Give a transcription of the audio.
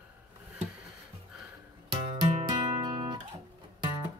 (no speech)